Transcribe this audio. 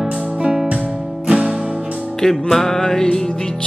Che mai.